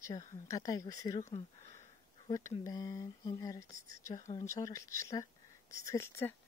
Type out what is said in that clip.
Жоохон гадаа айгуу сэрүүхэн хүйтэн байна. Энэ хараа цэцэг жоохон унжгар болчлоо. Цэцгэлцээ.